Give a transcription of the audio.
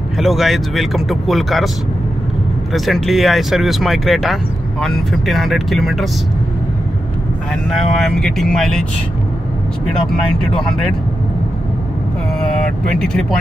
Hello guys, welcome to Cool Cars. Recently I serviced my Creta on 1500 kilometers and now I am getting mileage speed of 90 to 100, 23.